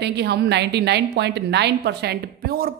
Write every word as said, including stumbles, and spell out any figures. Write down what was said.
हैं कि हम निन्यानवे पॉइंट नौ परसेंट प्योर।